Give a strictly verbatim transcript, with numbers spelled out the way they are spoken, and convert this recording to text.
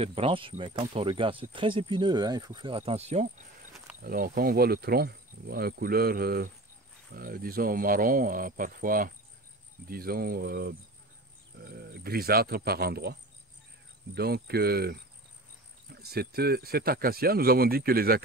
Cette branche, mais quand on regarde, c'est très épineux, hein, il faut faire attention. Alors quand on voit le tronc, on voit une couleur, euh, euh, disons, marron, euh, parfois, disons, euh, euh, grisâtre par endroit. Donc, euh, cette, cet acacia, nous avons dit que les acacias